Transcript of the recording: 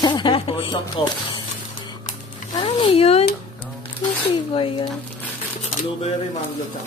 Choco. Ano yun? Ano flavor yun? Blueberry, mango, tsaka.